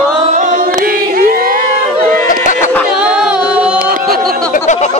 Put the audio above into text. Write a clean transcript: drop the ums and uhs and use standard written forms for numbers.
Only heaven knows.